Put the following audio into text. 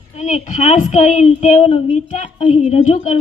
અને ખાસ કરીને તેઓનો વિચાર અહીં રજૂ કરવા.